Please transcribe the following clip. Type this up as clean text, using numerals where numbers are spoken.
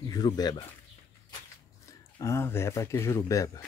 Jurubeba. Ah, velho, pra que Jurubeba?